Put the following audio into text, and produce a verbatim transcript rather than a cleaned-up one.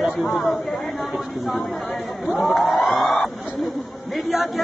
Media के।